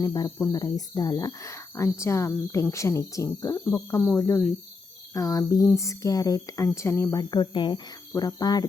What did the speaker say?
ಬರ್ಪುಂಡು ರೈಸ್ ದಾಲ, ಅಂಚ ಟೆನ್ಷನ್ ಇಜ್ಜಿ ಎಂಕ್. ಬೊಕ್ಕ ಮೂಲು ಬೀನ್ಸ್, ಕ್ಯಾರೆಟ್ ಅಂಚನೆ ಬಟೊಟೆ ಪೂರ ಪಾಡ್ದ್.